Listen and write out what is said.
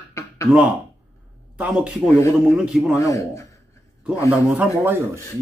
누나 따먹히고 요거도 먹는 기분 아냐고. 그거 안 닮은 사람 몰라요.